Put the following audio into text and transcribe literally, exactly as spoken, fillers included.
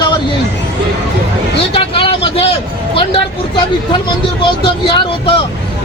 येईल. एका काळामध्ये पंढरपूरचं विठ्ठल मंदिर बौद्ध विहार होतं.